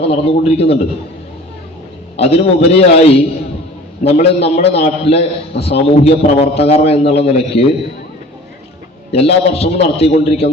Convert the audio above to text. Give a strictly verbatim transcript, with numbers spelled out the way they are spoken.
നടന്നുകൊണ്ടിരിക്കുന്നുണ്ട്. അതിനുമുപരിയായി നമ്മൾ നമ്മുടെ നാട്ടിലെ സാമൂഹിക പ്രവർത്തകർ എന്നുള്ള നിലയ്ക്ക് എല്ലാ വർഷവും നടത്തിക്കൊണ്ടിരിക്കുന്ന.